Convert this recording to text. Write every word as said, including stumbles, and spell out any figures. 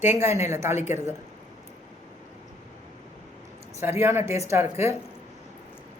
தேங்காய் எண்ணெயில் தாளிக்கிறது சரியான டேஸ்ட்டாக இருக்குது.